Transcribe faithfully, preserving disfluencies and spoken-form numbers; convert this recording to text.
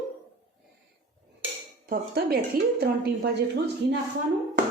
ફક્ત બેથી ત્રણ ટીપા જેટલું જ ઘી નાખવાનું.